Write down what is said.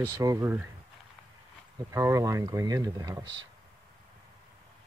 This over the power line going into the house.